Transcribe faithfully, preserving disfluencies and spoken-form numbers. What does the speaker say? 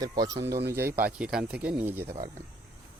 পছন্দ অনুযায়ী পাখি এখান থেকে নিয়ে যেতে পারবেন।